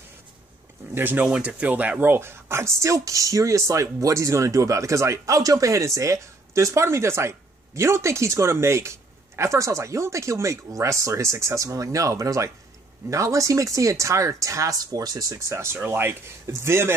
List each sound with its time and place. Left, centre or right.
0.9 s speech: right
1.2 s speech: centre; by 16.9 s right